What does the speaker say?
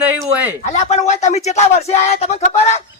નહીં હોય. અલ્યા, પણ ઓય, તમે કેટલા વર્ષે આયા તમને ખબર હે?